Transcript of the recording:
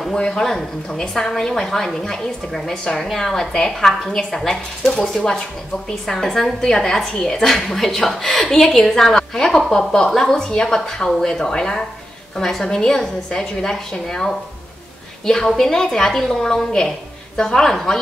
會可能唔同嘅衫啦，因為可能影下 Instagram 嘅相啊，或者拍片嘅時候咧，都好少話重複啲衫。人生都有第一次嘅，就係買咗呢一件衫啦，係一個薄薄啦，好似一個透嘅袋啦，同埋上面呢度就寫住咧 Chanel，而後邊咧就有啲窿窿嘅，就可能可以。